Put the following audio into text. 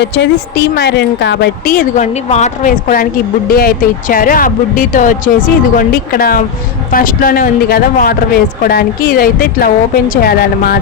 వచ్చేసి steam iron కాబట్టి ఇదిగోండి వాటర్ వేసుకోవడానికి బుడ్డి అయితే ఇచ్చారు. ఆ బుడ్డితో వచ్చేసి ఇదిగోండి ఇక్కడ ఫస్ట్లోనే ఉంది కదా వాటర్ వేసుకోవడానికి, ఇదైతే ఇట్లా ఓపెన్ చేయాలన్నమాట.